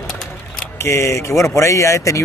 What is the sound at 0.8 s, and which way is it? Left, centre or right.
Speech, left.